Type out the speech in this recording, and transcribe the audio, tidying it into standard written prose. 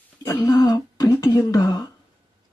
ಎಲ್ಲ ಪ್ರೀತಿಯಿಂದ.